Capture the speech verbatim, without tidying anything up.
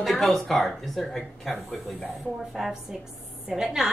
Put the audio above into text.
Postcard. Is there? I counted quickly back. Four, five, six, seven, eight, nine.